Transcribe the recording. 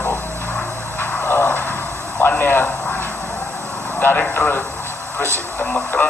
ಮಾನ್ಯ ಡೈರೆಕ್ಟರ್ ಕೃಷಿ ನಮ್ಮ ಕನ್ನಡ.